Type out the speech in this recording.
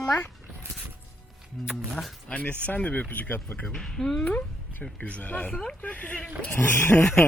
Annesi sen de bir öpücük at bakalım. Çok güzel. Nasılım? Çok güzelim.